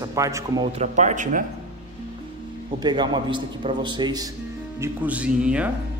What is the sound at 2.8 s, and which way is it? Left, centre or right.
A man's voice, centre.